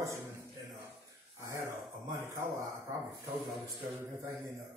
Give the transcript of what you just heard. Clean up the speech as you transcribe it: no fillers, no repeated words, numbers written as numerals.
And I had a Monte Carlo. I probably told y'all this story and everything. And